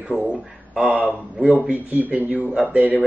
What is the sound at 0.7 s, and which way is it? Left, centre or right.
Speech, right.